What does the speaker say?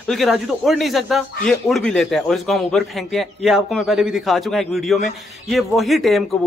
बल्कि राजू तो उड़ नहीं सकता, ये उड़ भी लेता है और इसको हम ऊपर फेंकते हैं। ये आपको मैं पहले भी दिखा चुका हूँ एक वीडियो में। ये वही टेम।